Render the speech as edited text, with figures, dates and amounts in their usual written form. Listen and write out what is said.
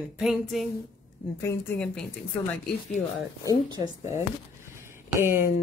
Painting and painting and painting. So like if you are interested in